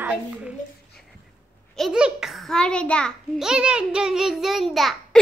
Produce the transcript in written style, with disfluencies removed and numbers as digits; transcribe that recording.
إيه الخر ده؟ إيه الدون ده؟